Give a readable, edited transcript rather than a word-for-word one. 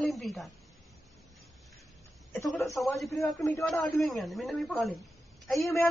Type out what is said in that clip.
පිහිටන්නේ. එතකොට සමාජ පිරිවැය වක්‍රය ඊට වඩා අඩුවෙන් යන්නේ. මෙන්න මේ පහළින්. ඇයි මෙයා?